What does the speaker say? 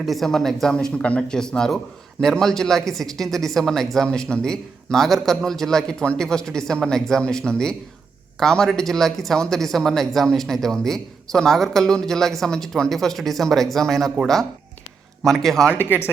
December examination conduct చేస్తున్నారు. నిర్మల్ జిల్లాకి 16th December examination ఉంది. నాగర్ కర్నూలు జిల్లాకి 21st December examination ఉంది. కామారెడ్డి జిల్లాకి 7th December examination అయితే ఉంది. సో నాగర్ కర్నూలు జిల్లాకి సంబంధించి 21st December exam అయినా కూడా మనకి హాల్ టికెట్స్.